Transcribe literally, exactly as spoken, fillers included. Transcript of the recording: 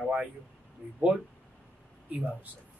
Caballo, béisbol y baloncesto.